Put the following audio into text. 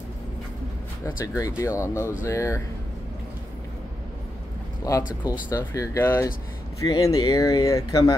That's a great deal on those there. Lots of cool stuff here, guys. If you're in the area, come out.